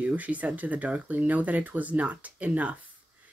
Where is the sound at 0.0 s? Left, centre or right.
Right.